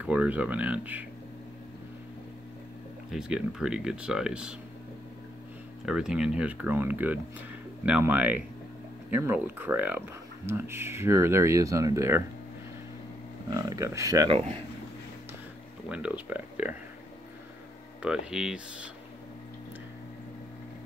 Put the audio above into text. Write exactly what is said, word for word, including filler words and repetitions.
Quarters of an inch. He's getting pretty good size. Everything in here is growing good. Now my emerald crab, I'm not sure, there he is under there. Uh, I got a shadow. The window's back there. But he's